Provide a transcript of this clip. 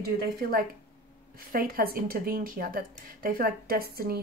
Do. They feel like fate has intervened here, that they feel like destiny